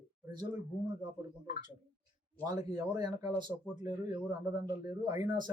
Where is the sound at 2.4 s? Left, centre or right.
Centre.